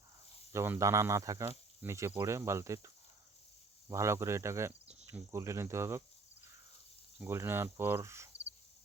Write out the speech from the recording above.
যেমন দানা না থাকা নিচে পড়ে বালতির। ভালো করে এটাকে গুলে নিতে হবে। গুলে নেওয়ার পর।